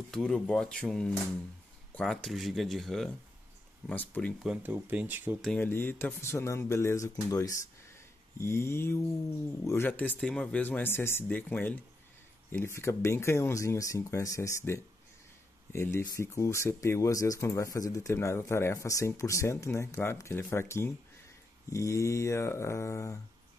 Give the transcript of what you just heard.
Futuro eu bote um 4 GB de RAM, mas por enquanto o pente que eu tenho ali está funcionando beleza com 2. E eu já testei uma vez um SSD com ele. Ele fica bem canhãozinho assim com SSD. Ele fica o CPU às vezes quando vai fazer determinada tarefa 100%, né? Claro, porque ele é fraquinho. E a,